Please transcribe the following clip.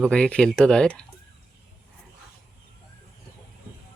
बघा, हे खेळतात आहेत.